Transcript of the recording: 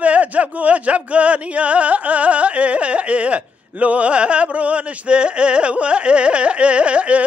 Çepku çepkaniya lo ebrûnişte.